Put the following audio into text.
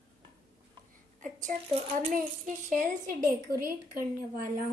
अच्छा, तो अब मैं इसे शेल से डेकोरेट करने वाला हूँ।